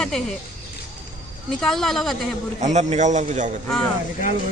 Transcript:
हैं, निकाल डालो कहते हैं बुरखे। अंदर निकाल डाल के जाओगे? हाँ।